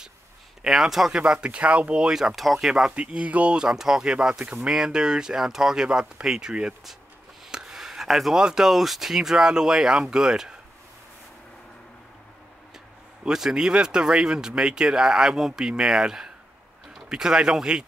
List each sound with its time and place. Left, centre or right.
0.6 s speech: centre; by 2.0 s right
2.0 s speech: centre
2.9 s speech: right
13.2 s speech: centre